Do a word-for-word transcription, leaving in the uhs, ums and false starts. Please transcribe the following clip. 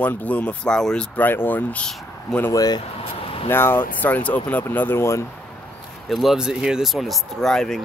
One bloom of flowers, bright orange, went away. Now it's starting to open up another one. It loves it here. This one is thriving.